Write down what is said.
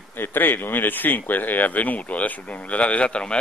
2003-2005 è avvenuto, adesso la data esatta non me la